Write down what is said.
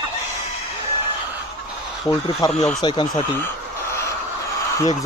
Poultry form व्यावसायिकांसाठी ही एक.